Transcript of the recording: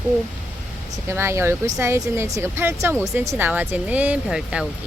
지금 아이 얼굴 사이즈는 지금 8.5cm 나와지는 별따오기.